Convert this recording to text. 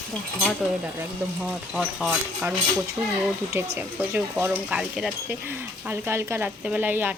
Hot weather, একদম hot hot hot, কারণ প্রচুর রোদ উঠেছে, প্রচুর গরম। কালকে রাত্রে হালকা হালকা রাত্রেবেলায়।